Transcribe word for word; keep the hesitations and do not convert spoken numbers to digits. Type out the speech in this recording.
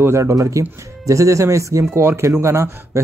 दो हज़ार डॉलर की। जैसे जैसे मैं इस गेम को और खेलूंगा ना, वैसे।